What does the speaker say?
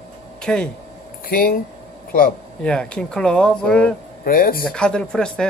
K. King club. 예, king 클럽을 So press. 이제 카드를 press.